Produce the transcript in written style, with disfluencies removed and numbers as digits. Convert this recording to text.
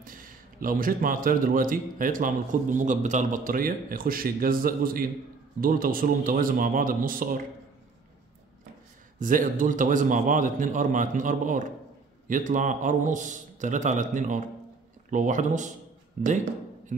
لو مشيت مع التيار دلوقتي هيطلع من القطب الموجب بتاع البطارية، هيخش يتجزأ جزئين، دول توصيلهم توازي مع بعض بنص R، زائد دول توازي مع بعض 2 R مع 2 R ب R، يطلع R ونص، 3 على 2 R لو 1.5. دي.